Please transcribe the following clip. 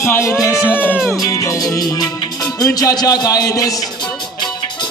Guide us every day. Jah Jah guide us.